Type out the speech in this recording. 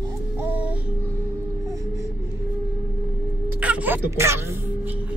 Apa itu Quran?